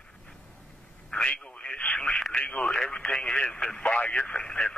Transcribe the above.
Legal issues, legal everything has been biased and